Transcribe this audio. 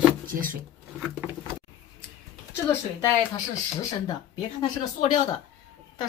接水。这个水袋它是10升的，别看它是个塑料的，但